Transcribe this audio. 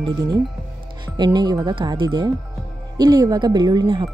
ಎಣ್ಣೆ ಇವಾಗ ಕಾದಿದೆ. ಇಲ್ಲಿ ಇವಾಗ ಬೆಳ್ಳುಳ್ಳಿನ.